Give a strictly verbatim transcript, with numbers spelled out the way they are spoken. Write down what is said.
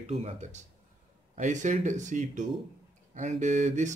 Two methods. I said C two and uh, this.